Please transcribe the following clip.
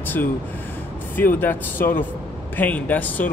To feel that sort of pain, that sort